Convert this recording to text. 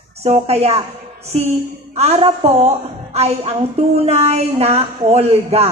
So kaya si Ara po ay ang tunay na Olga.